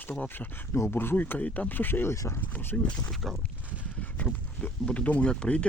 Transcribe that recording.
Оставався, в нього буржуйка, і там сушилися, просилися, пускали. Щоб, бо додому як прийде,